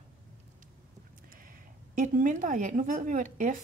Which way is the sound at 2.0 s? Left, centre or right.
Right.